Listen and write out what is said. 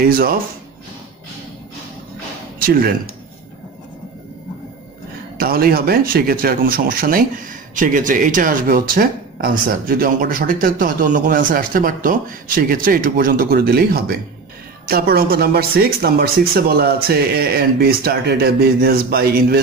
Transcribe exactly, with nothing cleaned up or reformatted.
Age of children, তাহলেই হবে। সেক্ষেত্রে আর কোনো সমস্যা নেই। সেক্ষেত্রে এইটা আসবে হচ্ছে আনসার। যদি অঙ্কটা সঠিক থাকতো, হয়তো অন্য কোনো অ্যান্সার আসতে পারতো। সেই ক্ষেত্রে এইটুকু পর্যন্ত করে দিলেই হবে। তারপর অঙ্ক number six. Number সিক্সে বলা আছে, A and B started a business by invest.